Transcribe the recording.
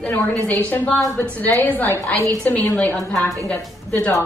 An organization vlog, but today is like I need to mainly unpack and get the dog.